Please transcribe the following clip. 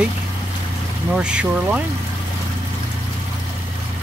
North shoreline.